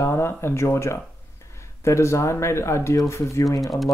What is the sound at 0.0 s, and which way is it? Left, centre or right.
Speech, left.